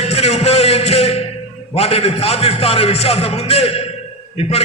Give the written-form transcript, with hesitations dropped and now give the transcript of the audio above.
శక్తిని ఉపయోగించి వాటిని సాధిస్తారనే విశ్వాసం ఉంది. ఇప్పటి.